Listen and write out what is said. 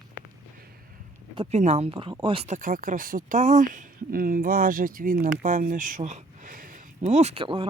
Топінамбур. Ось така красота. Важить він, напевне, що, ну, з кілограм.